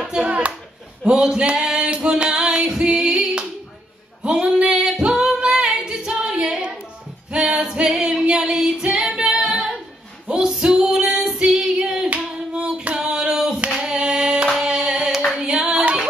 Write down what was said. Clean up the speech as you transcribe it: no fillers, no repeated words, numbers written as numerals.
Åt lärkorna i skyn. Hon är på väg till torget för att främja lite bröd. Och solen stiger varm och klar och färgar.